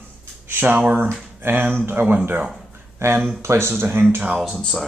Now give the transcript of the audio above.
Shower, and a window, and places to hang towels and such.